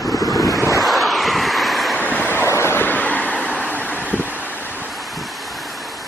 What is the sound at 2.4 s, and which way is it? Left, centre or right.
Vehicle, left.